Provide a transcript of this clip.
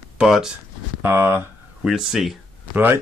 But we'll see, right?